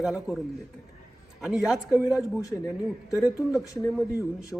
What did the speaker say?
जगाला करून देतात. आणि याच कविराज भूषण यांनी उत्तरेतून दक्षिणेमध्ये येऊन.